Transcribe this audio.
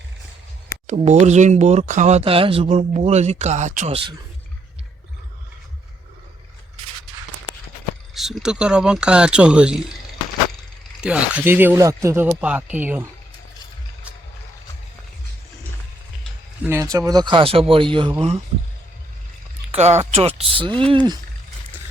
તો બોર જોઈને બોર ખાવા તો આવ્યો છું, પણ બોર હજી કાચો છે. શું તો કરો, પણ કાચો હજી. તે આખથી એવું લાગતું હતું કે પાકી ગયો. નેચે બધો ખાસો પડી ગયો, પણ કાચો જ છે.